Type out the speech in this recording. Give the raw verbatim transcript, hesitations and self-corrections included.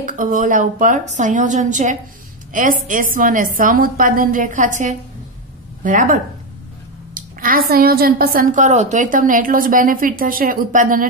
ઓલા ઉપર સંયોજન છે. S S one એ સમ ઉત્પાદન રેખા છે, બરાબર? આ સંયોજન પસંદ કરો તોય તમને એટલો જ બેનિફિટ થશે, ઉત્પાદન.